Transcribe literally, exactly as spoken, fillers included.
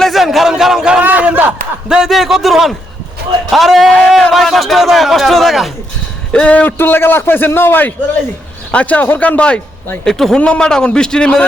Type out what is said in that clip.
কারণ কারণ কারণ দে দে দে কত দূর হন। আরে ভাই কষ্ট হয়ে যায়, কষ্ট হয়ে যায়। এ উত্তর লাগা লাখ পাইছেন না ভাই? আচ্ছা ফোরকান ভাই, একটু ফোন নাম্বারটা এখন বৃষ্টি নেমে।